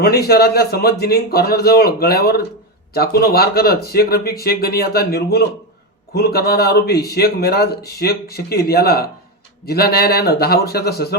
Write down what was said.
परभणी शहरातल्या समद जिनिंग कॉर्नरजवळ गळ्यावर चाकून वार करत शेख रफिक शेख गनी याचा निर्घृण खून करणारा आरोपी शेख मेराज शेख शकील याला जिल्हा न्यायालयानं 10 वर्षाचा सश्रम.